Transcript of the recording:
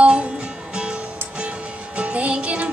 Thinking.